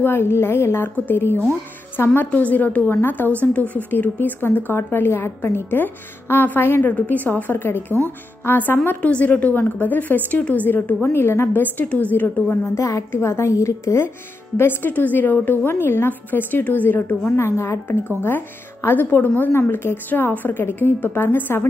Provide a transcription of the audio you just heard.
இல்லை, எல்லாருக்கும் தெரியும். சம்மர் 2021னா 1250 ருபீஸ்க்கு வந்து card value add பண்ணிவிட்டு 500 ருபீஸ் ஆஃபர் கிடைக்கும். சம்மர் 2021க்கு பதில் ஃபெஸ்டிவ் 2021 இல்லைனா பெஸ்ட் 2021 வந்து ஆக்டிவாக தான் இருக்குது. பெஸ்ட் 2021 இல்லைனா ஃபெஸ்டிவ் 2021 நாங்கள் ஆட் பண்ணிக்கோங்க. அது போடும்போது நம்மளுக்கு எக்ஸ்ட்ரா ஆஃபர் கிடைக்கும். இப்போ பாருங்கள், 7.